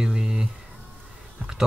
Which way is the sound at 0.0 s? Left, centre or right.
Centre.